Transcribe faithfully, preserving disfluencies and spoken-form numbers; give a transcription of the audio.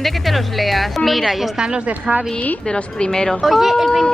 De que te los leas. Mira, ahí están los de Javi, de los primeros. Oye, el